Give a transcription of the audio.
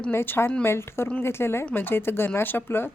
नाही छान मेल्ट करून घेतलेलं आहे, म्हणजे इथं गनाश आपलं.